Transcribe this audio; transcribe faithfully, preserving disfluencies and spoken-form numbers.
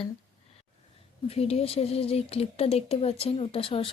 Video শেষে যেই ক্লিপটা দেখতে পাচ্ছেন, ওটা সরস্বতী।